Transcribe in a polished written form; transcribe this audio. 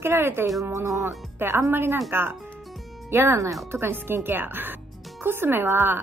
けられているものってあんまりなんか嫌なのよ。特にスキンケア。コスメは。